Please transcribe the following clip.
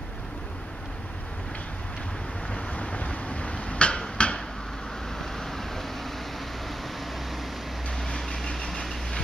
(no speech)